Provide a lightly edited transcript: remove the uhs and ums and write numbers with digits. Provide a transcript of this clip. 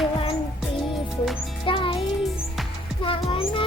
วันปีสุขใจ นาวัน